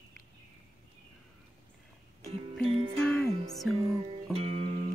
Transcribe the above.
깊은 산속.